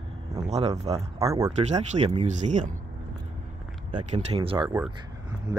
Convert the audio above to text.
A lot of artwork. There's actually a museum that contains artwork.